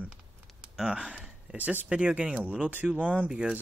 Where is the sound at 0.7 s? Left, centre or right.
Centre.